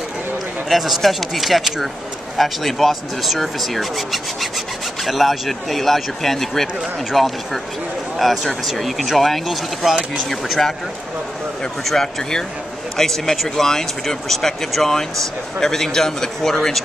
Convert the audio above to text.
It has a specialty texture actually embossed into the surface here that allows your pen to grip and draw onto the surface here. You can draw angles with the product using your protractor. Their protractor here. Isometric lines for doing perspective drawings. Everything done with a 1/4 inch.